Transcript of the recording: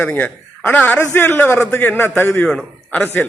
ஆனா அரசியல்ல வர்றதுக்கு என்ன தகுதி வேணும்? அரசியல்.